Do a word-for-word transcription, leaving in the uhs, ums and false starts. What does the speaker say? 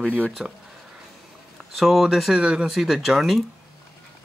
Video itself. So this is, as you can see, the journey.